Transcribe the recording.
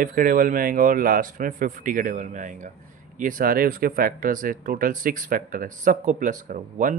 के टेबल में आएगा और लास्ट में 50 के टेबल में आएगा। ये सारे उसके फैक्टर्स है, टोटल 6 फैक्टर है, सबको प्लस करो। 1।